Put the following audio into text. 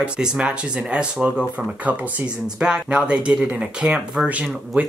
This matches an S logo from a couple seasons back. Now they did it in a camp version with